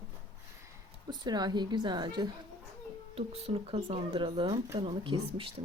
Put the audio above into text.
Bu sürahiyi güzelce dokusunu kazandıralım. Ben onu kesmiştim.